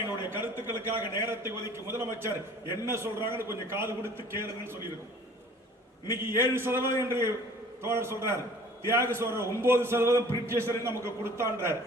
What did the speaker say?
என்னுடைய கருத்துக்களுக்காக நேரத்தை ஒதுக்கி முதலமைச்சர் என்ன சொல்றாங்கன்னு கொஞ்சம் காது கொடுத்து கேளுங்கன்னு சொல்லியிருக்கோம். இன்னைக்கு 7% என்று தோழர் சொல்றார். தியாக சொல்ற 9% பிரிட்டிஷர் நமக்கு கொடுத்தான்றார்.